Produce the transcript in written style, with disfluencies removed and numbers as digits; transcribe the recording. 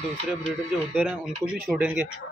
दूसरे ब्रीडर जो उधर हैं उनको भी छोड़ेंगे।